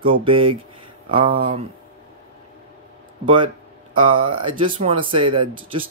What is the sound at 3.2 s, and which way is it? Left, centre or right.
Speech, centre.